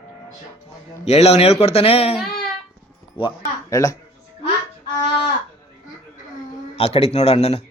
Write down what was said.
ಹೇಳ, ಅವನು ಹೇಳ್ಕೊಡ್ತಾನೆ. ವಾ, ಹೇಳ. ಆ ಕಡೆಗೆ ನೋಡು ಅಣ್ಣನ.